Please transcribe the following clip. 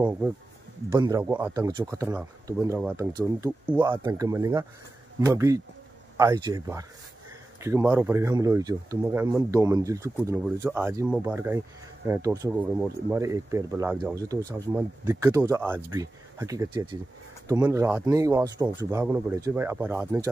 टोंक में बंदरा को आतंक छो खतरनाक, तो बंदरा को आतंक छो तो वो आतंक के मलेगा मैं भी आई छो एक बार, क्योंकि मारो पर भी हमलो हुई छो। तो मैं मन दो मंजिल से कूदना पड़े छो। आज ही मैं बाहर कहीं तोड़ सको मारे एक पैर पर लाग जाऊँ तो हिसाब से मन दिक्कत हो जाए आज भी, हकीकत अच्छी चीज़। तो मन रात ने ही वहाँ से टोंक से भागना पड़े छो भाई, आप रात ने।